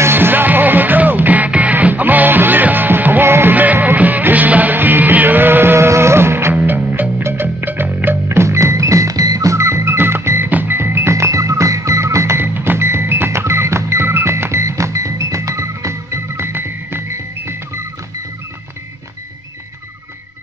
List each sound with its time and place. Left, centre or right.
0.0 s music: right
6.5 s music: right